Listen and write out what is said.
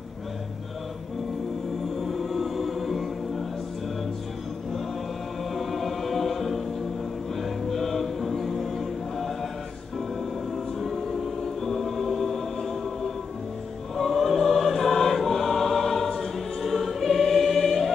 When the moon has turned to blood, when the moon has turned to blood, oh Lord, I want to be.